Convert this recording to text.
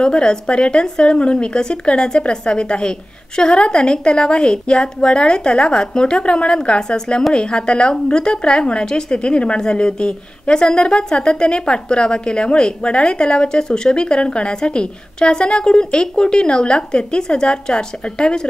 बरोबरच पर्यटन स्थळ म्हणून विकसित करण्याचे प्रस्तावित आहे. शहरात अनेक तलाव आहेत. यात वडाळे तलावात मोठ्या प्रमाणात गाळ असल्यामुळे हा तलाव मृतप्राय होण्याची स्थिती निर्माण झाली होती. या संदर्भात सातत्याने पाठपुरावा केल्यामुळे वडाळे तलावाचे सुशोभीकरण करण्यासाठी शासनाकडून 1,09,33,428.